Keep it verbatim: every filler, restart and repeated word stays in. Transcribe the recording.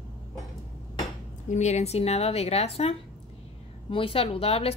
Y miren, sin nada de grasa, muy saludables.